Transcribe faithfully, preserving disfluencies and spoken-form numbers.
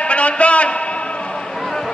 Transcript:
Penonton.